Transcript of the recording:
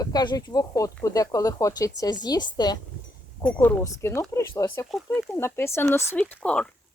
Кажуть, в охотку, деколи хочеться з'їсти кукурузки. Ну, прийшлося купити. Написано "Sweet corn".